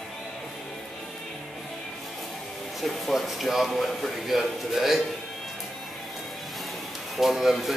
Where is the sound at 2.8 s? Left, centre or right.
Centre.